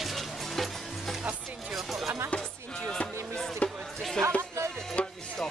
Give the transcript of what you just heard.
I'll send you a whole. I might just send you a memory stick with just. I'll upload it. Why we stop?